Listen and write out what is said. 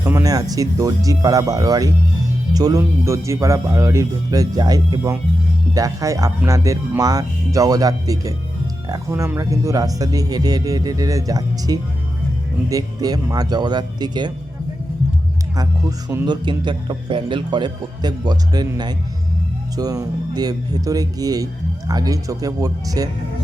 বর্তমানে আছি দর্জিপাড়া বারোয়ারি। চলুন দর্জিপাড়া বারোয়ারির ভেতরে যাই এবং দেখাই আপনাদের মা জগদ্ধাত্রীকে। এখন আমরা কিন্তু রাস্তা দিয়ে হেঁটে হেঁটে হেঁটে হেঁটে যাচ্ছি দেখতে মা জগদ্ধাত্রীকে। আর খুব সুন্দর কিন্তু একটা প্যান্ডেল করে প্রত্যেক বছরের ন্যায়। দিয়ে ভেতরে গিয়েই আগেই চোখে পড়ছে।